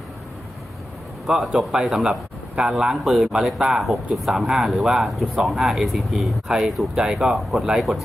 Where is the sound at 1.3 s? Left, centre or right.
Centre.